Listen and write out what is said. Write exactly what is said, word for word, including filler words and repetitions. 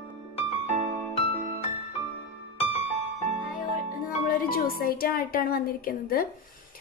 Hi all, ഇന്ന് നമ്മളൊരു juice item ആയിട്ടാണ് വന്നിരിക്കുന്നത്.